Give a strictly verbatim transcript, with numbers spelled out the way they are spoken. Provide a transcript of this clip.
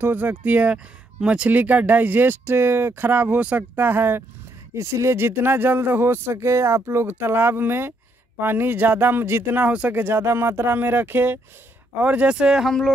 हो सकती है, मछली का डाइजेस्ट ख़राब हो सकता है। इसलिए जितना जल्द हो सके आप लोग तालाब में पानी ज़्यादा जितना हो सके ज़्यादा मात्रा में रखें। और जैसे हम लोग।